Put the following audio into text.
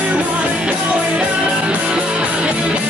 (no speech)